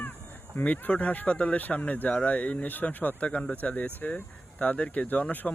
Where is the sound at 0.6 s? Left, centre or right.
Left.